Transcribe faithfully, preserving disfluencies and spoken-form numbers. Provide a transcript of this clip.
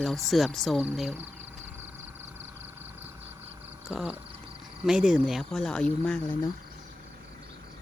เราเสื่อมโทรมเร็ว ก็ ไม่ดื่มแล้วเพราะเราอายุมากแล้วเนาะ